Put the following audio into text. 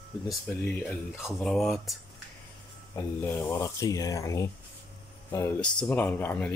بالنسبة للخضروات الورقية، يعني الاستمرار بعملية.